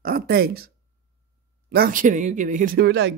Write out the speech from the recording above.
Oh, thanks. No, I'm kidding. I'm kidding. We're not.